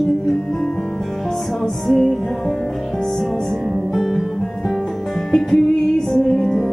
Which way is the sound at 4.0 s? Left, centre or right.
Centre.